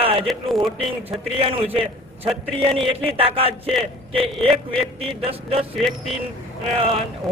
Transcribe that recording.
જેટલું વોટિંગ ક્ષત્રિયનું છે. ક્ષત્રિયની એટલી તાકાત છે કે એક વ્યક્તિ 10 10 વ્યક્તિ.